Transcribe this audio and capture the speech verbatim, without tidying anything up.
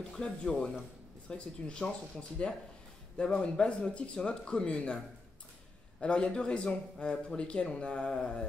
Club du Rhône. C'est vrai que c'est une chance, on considère, d'avoir une base nautique sur notre commune. Alors il y a deux raisons pour lesquelles on a